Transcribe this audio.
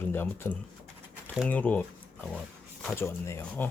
그런데 아무튼 통으로 나와 가져왔네요.